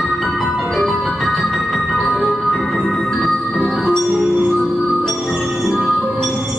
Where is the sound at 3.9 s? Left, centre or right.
Centre.